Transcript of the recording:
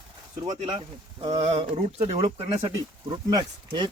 सुरुवातीला रूटचं डेव्हलप करण्यासाठी रूटमॅक्स हे एक.